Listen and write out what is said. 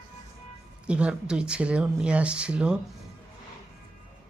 এবার দুই ছেলেও নিয়ে আসছিল।